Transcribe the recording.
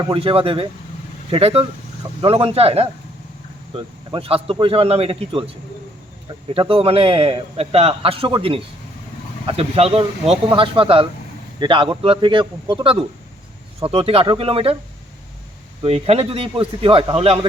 পরিষেবা দেবে, সেটাই তো জনগণ চায় না। তো এখন স্বাস্থ্য পরিষেবার নামে এটা কি চলছে? এটা তো মানে একটা হাস্যকর জিনিস। আজকে বিশালগড় মহকুমা হাসপাতাল, যেটা আগরতলা থেকে কতটা দূর, 17 থেকে 18 কিলোমিটার। তো এখানে যদি এই পরিস্থিতি হয় তাহলে আমাদের।